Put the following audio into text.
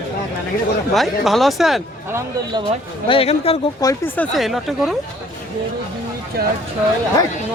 ভাই, ভালো আছেন? আলহামদুলিল্লাহ ভাই। ভাই, এখানকার কয় পিস আছে এই লটে গরু? 2, 4, 6, 8।